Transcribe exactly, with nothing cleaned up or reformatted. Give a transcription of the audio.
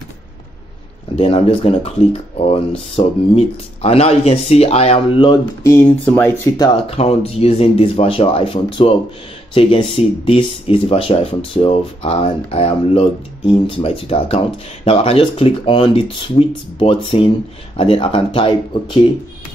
And then I'm just gonna click on submit. And now you can see I am logged into my Twitter account using this virtual iPhone twelve. So you can see this is the virtual iPhone twelve and I am logged into my Twitter account. Now I can just click on the tweet button and then I can type okay.